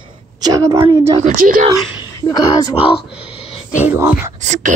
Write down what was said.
Jacob Barney and Jacob Chica, because, well, they love.